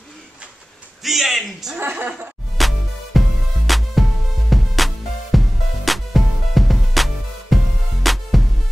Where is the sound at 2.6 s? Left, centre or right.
Centre.